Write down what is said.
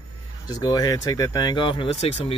Just go ahead and take that thing off, and let's take some of these.